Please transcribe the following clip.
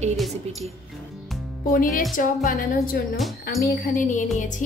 এই রেসিপিটি। পনিরের চপ বানানোর জন্য আমি এখানে নিয়ে নিয়েছি।